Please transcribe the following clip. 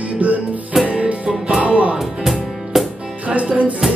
Rübenfeld vom Bauern kreist ein.